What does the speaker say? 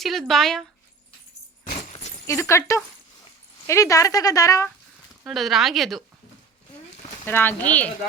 ಚೀಲದ ಬಾಯ ಇದು ಕಟ್ಟು. ಎಲ್ಲಿ ದಾರ ತಗ, ದಾರವ ನೋಡೋದು. ರಾಗಿ, ಅದು ರಾಗಿ.